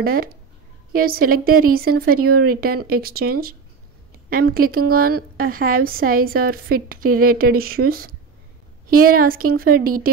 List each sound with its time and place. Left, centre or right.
0.0 s a woman's voice: right